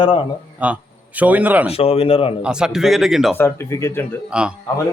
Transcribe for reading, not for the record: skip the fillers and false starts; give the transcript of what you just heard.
ആണ്. Show വിന്നറാണ്. Show വിന്നറാണ്. Certificate ഒക്കെ ഉണ്ടോ? സർട്ടിഫിക്കറ്റ് ഉണ്ട്. അവന്.